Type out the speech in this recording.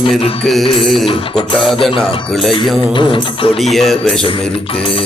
இருக்கு, கொட்டாத நாக்குலையும் கொடிய விஷம் இருக்கு.